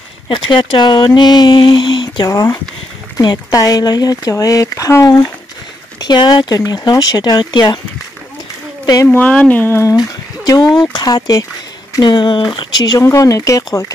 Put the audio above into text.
Khi cho nè cho nè tay là cho em phao thia cho nè lo sẽ đầu tiền bé mua nè chú khá chị nè chỉ trong cái nè cái khỏi.